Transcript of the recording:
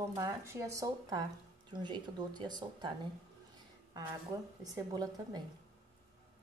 Tomate ia soltar, de um jeito ou do outro ia soltar, né? Água e cebola também.